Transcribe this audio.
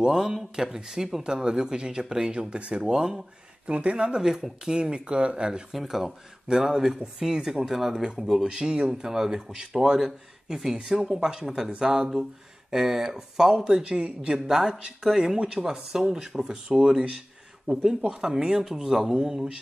Ano, que a princípio não tem nada a ver com o que a gente aprende no terceiro ano, que não tem nada a ver com química, aliás, química não, não tem nada a ver com física, não tem nada a ver com biologia, não tem nada a ver com história, enfim, ensino compartimentalizado, falta de didática e motivação dos professores, o comportamento dos alunos.